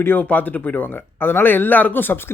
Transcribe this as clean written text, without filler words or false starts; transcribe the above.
வீடியோவை பார்த்துட்டு போயிடுவாங்க. அதனால் எல்லாருக்கும் சப்ஸ்கிரிப்ஷன்.